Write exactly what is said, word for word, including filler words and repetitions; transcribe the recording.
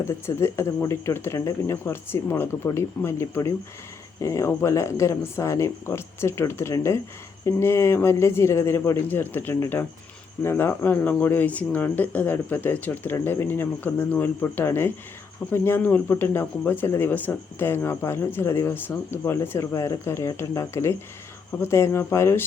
ചതച്ചത് അതും കൂടി ഇട്ട് കൊടുത്തിട്ടുണ്ട്. പിന്നെ കുറച്ച് മുളക് പൊടിയും മല്ലിപ്പൊടിയും അതുപോലെ ഗരം മസാലയും കുറച്ച് ഇട്ട് കൊടുത്തിട്ടുണ്ട്. പിന്നെ വലിയ ജീരകത്തിന്റെ പൊടിയും ചേർത്തിട്ടുണ്ട് കേട്ടോ. പിന്നെ അതാ വെള്ളം കൂടി ഒഴിച്ചിങ്ങാണ്ട് അത് അടുപ്പത്ത് വെച്ച് കൊടുത്തിട്ടുണ്ട്. പിന്നെ നമുക്കൊന്ന് നൂൽപുട്ടാണ്. അപ്പോൾ ഞാൻ നൂൽപുട്ട് ഉണ്ടാക്കുമ്പോൾ ചില ദിവസം തേങ്ങാപ്പാലും ചില ദിവസം ഇതുപോലെ ചെറുപയർ കറിയായിട്ട് ഉണ്ടാക്കൽ. അപ്പോൾ തേങ്ങാപ്പാലും.